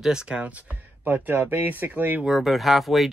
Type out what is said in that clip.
Discounts. But basically, we're about halfway.